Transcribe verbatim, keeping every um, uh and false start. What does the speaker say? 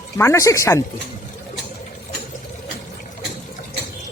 মানসিক শান্তি।